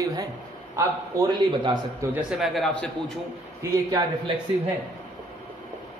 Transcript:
है? आप ओरली बता सकते हो। जैसे मैं अगर आपसे पूछूं कि ये क्या रिफ्लेक्सिव है?